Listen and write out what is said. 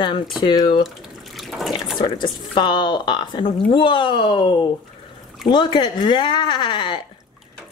Them to sort of just fall off. And whoa, look at that.